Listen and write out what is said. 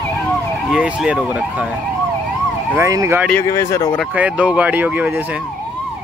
ये इसलिए रोक रखा है, इन गाड़ियों की वजह से रोक रखा है, दो गाड़ियों की वजह से।